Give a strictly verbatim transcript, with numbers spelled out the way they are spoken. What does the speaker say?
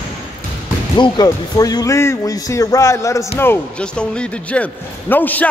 Luca, before you leave, when you see a ride, let us know. Just don't leave the gym. No shot.